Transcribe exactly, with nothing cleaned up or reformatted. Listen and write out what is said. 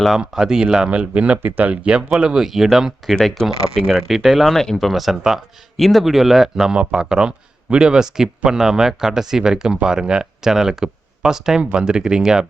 அது இல்லாமல் விண்ணப்பித்தால் எவ்வளவு இடம் கிடைக்கும் அப்படிங்கிற டீட்டெயிலான இன்ஃபர்மேஷன் தான் இந்த வீடியோவில் நம்ம பார்க்குறோம். வீடியோவை ஸ்கிப் பண்ணாமல் கடைசி வரைக்கும் பாருங்கள். சேனலுக்கு ஃபஸ்ட் டைம் வந்திருக்கிறீங்க.